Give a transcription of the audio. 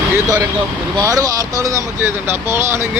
ഈ തുരങ്കം ഒരുപാട് വാർത്തകൾ നമ്മൾ ചെയ്തിട്ടുണ്ട്. അപ്പോഴാണ്.